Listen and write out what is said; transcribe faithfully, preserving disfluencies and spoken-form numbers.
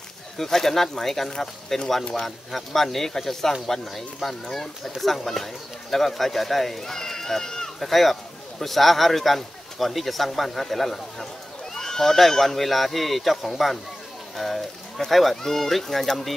คือเขาจะนัดหมายกันครับเป็นวันวันครับบ้านนี้เขาจะสร้างวันไหน บ้านโน้นเขาจะสร้างวันไหน แล้วก็เขาจะได้ คล้ายๆกับปรึกษาหารือกันก่อนที่จะสร้างบ้านฮะแต่ละหลังครับ พอได้วันเวลาที่เจ้าของบ้าน คล้ายๆว่าดูฤกษ์งานยามดี